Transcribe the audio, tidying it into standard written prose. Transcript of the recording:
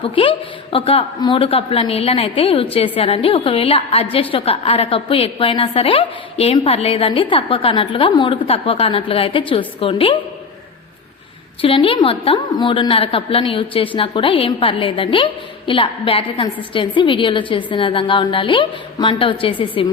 కప్పుకి ఒక 3 కప్పుల నీళ్ళనైతే యూజ్ చేశానండి. ఒకవేళ అడ్జస్ట్ ఒక అరకప్పు ఎక్కువైనా సరే ఏం పర్లేదండి, తక్కువ కానట్లుగా 3కు తక్కువ కానట్లుగా అయితే చూసుకోండి. చూడండి, మొత్తం 3.5 కప్పులను యూజ్ చేసినా కూడా ఏం పర్లేదండి. ఇలా బ్యాటరీ కన్సిస్టెన్సీ వీడియోలో చేసిన విధంగా ఉండాలి. మంట వచ్చేసి సిమ్.